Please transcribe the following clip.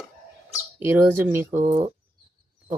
ఈరోజు మీకు.